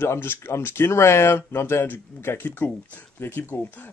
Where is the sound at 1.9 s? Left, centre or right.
Left.